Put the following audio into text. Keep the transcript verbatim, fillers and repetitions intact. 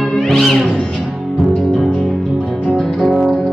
(no speech)